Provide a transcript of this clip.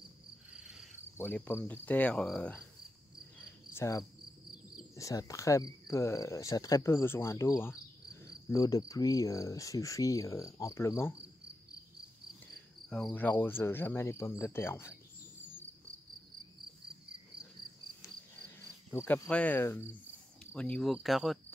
Bon, les pommes de terre, ça a très peu besoin d'eau, hein. L'eau de pluie suffit amplement. Donc j'arrose jamais les pommes de terre en fait. Donc après, au niveau carottes,